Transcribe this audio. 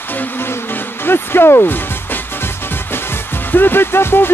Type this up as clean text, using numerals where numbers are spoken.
Let's go. To the bit that move.